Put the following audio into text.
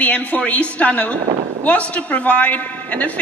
The M4 East Tunnel was to provide an